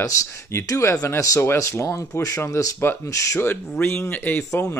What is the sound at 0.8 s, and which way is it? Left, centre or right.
Speech, left.